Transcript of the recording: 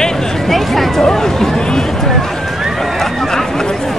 Nee, zijn.